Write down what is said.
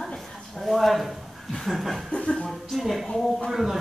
こうやる。こっちにこう来るの。